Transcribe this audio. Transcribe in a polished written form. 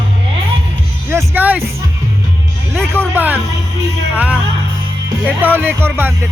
Yes guys, liquor ban. Ito liquor ban.